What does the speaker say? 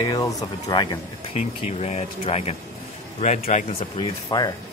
Tales of a dragon, a pinky red dragon. Red dragons that breathe fire.